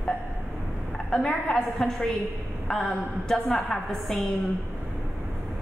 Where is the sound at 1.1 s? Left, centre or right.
Centre.